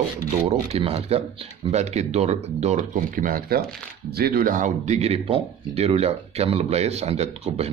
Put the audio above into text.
تدوروا كيما هكذا. من بعد كي تدور لكم كيما هكذا، تزيدوا لها عاود dégrippant، ديروا لها كامل البلايص عندها تكب.